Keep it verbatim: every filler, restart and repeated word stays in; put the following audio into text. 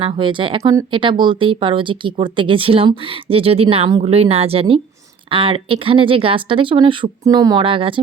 হয়ে যায়। এখন এটা বলতেই পারো যে কি করতে গেছিলাম, যে যদি নামগুলোই না জানি। আর এখানে যে গাছটা দেখছো, মানে শুকনো মরা গাছ।